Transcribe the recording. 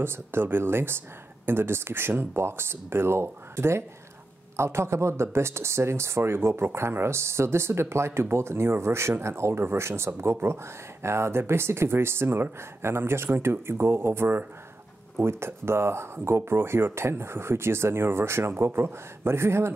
There'll be links in the description box below. Today, I'll talk about the best settings for your GoPro cameras. So this would apply to both newer version and older versions of GoPro. They're basically very similar, and I'm just going to go over with the GoPro Hero 10, which is the newer version of GoPro. But if you have an